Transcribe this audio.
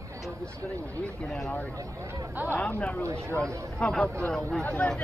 They'll be spending a week in Antarctica. I'm not really sure I'm up for a week.